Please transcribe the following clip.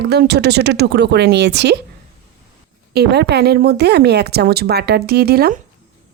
একদম ছোট ছোট টুকরো করে নিয়েছি। এবার প্যানের মধ্যে আমি 1 চামচ বাটার দিয়ে দিলাম।